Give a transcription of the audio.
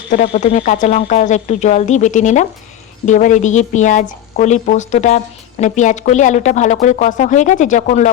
পোস্তটা প্রথমে কাঁচা লঙ্কা একটু জল দিয়ে বেটে নিলাম। দিয়ে এবার এদিকে পেঁয়াজ কলি পোস্তটা মানে পেঁয়াজ কলি আলুটা ভালো করে কষা হয়ে গেছে। যখন।